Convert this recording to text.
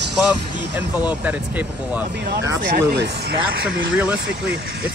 Above the envelope that it's capable of. I mean, honestly, Absolutely. I think snaps, I mean, realistically, it's